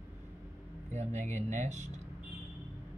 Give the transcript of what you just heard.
फिर हम जाएंगे नेक्स्ट।